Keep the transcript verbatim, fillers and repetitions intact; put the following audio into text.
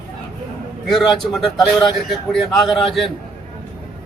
பேரூராட்சி மன்ற தலைவராக இருக்கக்கூடிய நாகராஜன்.